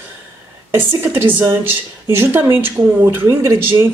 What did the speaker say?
É cicatrizante e juntamente com outro ingrediente.